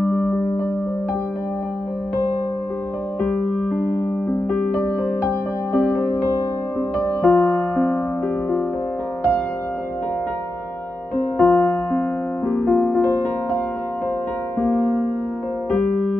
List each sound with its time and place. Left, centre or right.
0.0 s music: left
3.2 s keyboard: centre
4.5 s music: centre
4.8 s music: left
11.3 s music: left
11.9 s music: left
14.6 s music: left
15.7 s music: centre